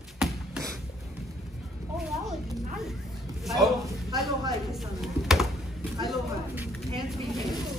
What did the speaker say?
Oh, that was nice. High, low, high, low, high, Cassandra. High, low, high. Hands be hands.